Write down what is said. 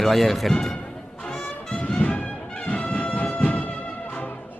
Valle del Jerte.